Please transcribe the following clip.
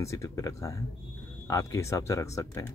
Sensitive पे रखा है, आपके हिसाब से रख सकते हैं।